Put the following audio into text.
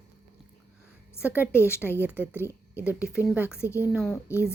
ಸಖತ್ ಟೇಸ್ಟ್ ಆಗಿರ್ತೈತೆ ರೀ ಇದು. ಟಿಫಿನ್ ಬಾಕ್ಸಿಗೆ ನಾವು ಈಸಿ.